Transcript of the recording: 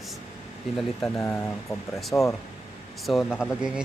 Pinalitan ng compressor. So nakalagay ngayon.